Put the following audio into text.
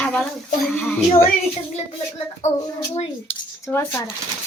Sara.